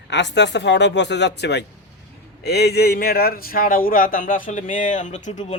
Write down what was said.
আস্তে আস্তে ফাওয়াটা পচে যাচ্ছে ভাই। এই যে এই মেয়েটার সারা উড়াত আমরা আসলে মেয়ে, আমরা ছোটো বোন।